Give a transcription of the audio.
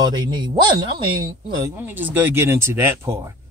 All they need. One, I mean, look, let me just go get into that part.